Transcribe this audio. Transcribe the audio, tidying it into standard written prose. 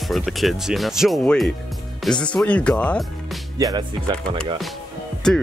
For the kids, you know? Yo, wait, is this what you got? Yeah, that's the exact one I got. Dude.